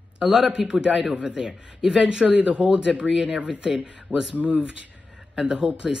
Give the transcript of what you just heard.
A lot of people died over there. Eventually, the whole debris and everything was moved and the whole place.